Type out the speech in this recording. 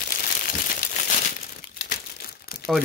Oh,